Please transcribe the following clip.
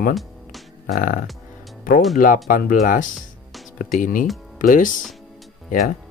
Nah, Pro 18 seperti ini plus ya.